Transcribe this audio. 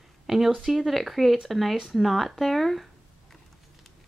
And you'll see that it creates a nice knot there.